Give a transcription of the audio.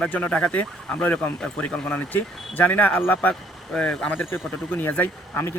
জন্য ঢাকাতে আমরা এরকম পরিকল্পনা নিচ্ছি। জানি না আল্লাহ পাক আমাদেরকে কতটুকু নিয়ে যায়। আমি।